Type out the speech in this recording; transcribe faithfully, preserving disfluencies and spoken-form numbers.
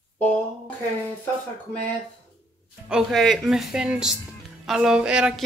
Ok, þá er það komið. Ok, mér finnst aloe vera.